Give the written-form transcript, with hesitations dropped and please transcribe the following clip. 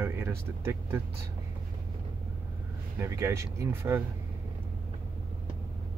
No errors detected. Navigation info.